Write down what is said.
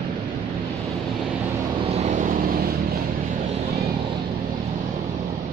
(no speech)